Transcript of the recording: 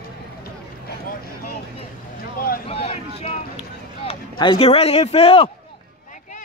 Hey, let's get ready, infield.